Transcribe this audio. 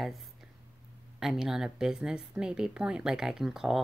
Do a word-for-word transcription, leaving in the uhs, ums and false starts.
As, I mean, on a business maybe point, like I can call.